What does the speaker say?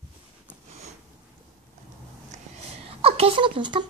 Ok, sono pronta.